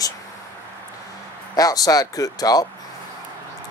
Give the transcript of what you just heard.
Outside cooktop.